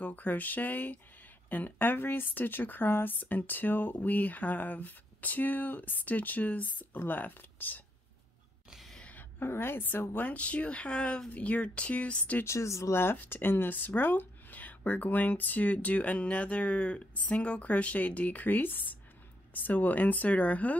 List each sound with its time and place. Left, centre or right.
0.0 s speech: left
9.4 s a woman's voice: left
10.3 s speech: left
12.4 s speech: left
12.9 s speech: left